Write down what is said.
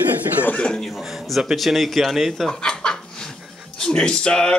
Identifikovatelnýho, jo. Zapečený kyanid a... Směj se!